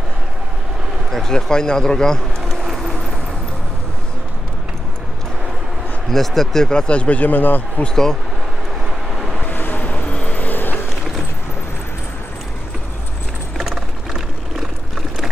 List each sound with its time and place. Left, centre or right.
1.1 s speech: centre
2.4 s vehicle: centre
6.0 s speech: centre; by 7.8 s left
7.8 s speech: centre
8.8 s vehicle: centre
9.5 s vehicle: left
10.3 s vehicle: left
13.6 s a sound: centre